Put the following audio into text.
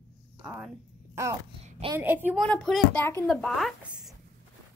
On. Oh, and if you want to put it back in the box,